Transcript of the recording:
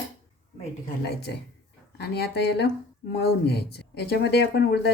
मीठ घालायचं आहे आणि आता याला मळून घ्यायचं. याच्यामध्ये आपण उडदा.